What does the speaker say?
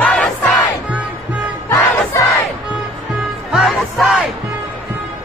Palestine! Palestine! Palestine!